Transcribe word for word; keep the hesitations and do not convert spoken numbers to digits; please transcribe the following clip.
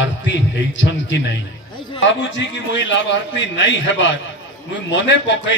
ହେଇଛନ୍ କି ନାଇଁ? ଭାବୁଛି କି ମୁଇଁ ଲାଭାର୍ଥୀ ନାଇଁ ହେବାର, ମୁଇଁ ମନେ ପକେଇ।